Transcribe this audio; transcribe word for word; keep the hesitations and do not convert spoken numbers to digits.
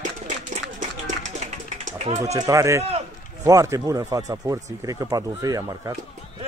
A fost o centrare foarte bună în fața porții, cred că Padovei a marcat.